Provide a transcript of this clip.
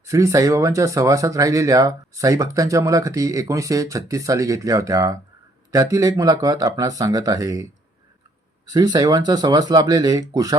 श्री साईबाबांच्या सहवासात राहिलेल्या साईभक्तांच्या मुलाखती 1936 साली घेतल्या होत्या. त्यातील एक मुलाखत आपणास सांगत आहे. श्री साईबाबांचा सहवास लाभलेले कुशा.